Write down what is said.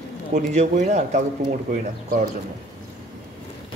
নিজেও করি না আর কাউকে প্রমোট করি না করার জন্য।